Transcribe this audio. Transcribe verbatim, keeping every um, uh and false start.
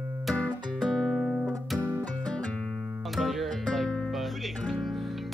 But you're like, but.